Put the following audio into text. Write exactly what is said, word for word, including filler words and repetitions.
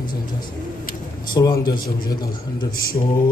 Solwan de so je dan handep sho.